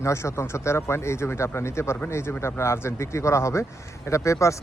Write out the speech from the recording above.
9 শতাংশ 13 পয়েন্ট। এই জমিটা আপনারা নিতে পারবেন। এই জমিটা আপনার আর্জেন্ট বিক্রি করা হবে। এটা পেপারস।